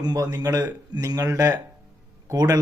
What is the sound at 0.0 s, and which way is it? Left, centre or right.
A man's voice, right.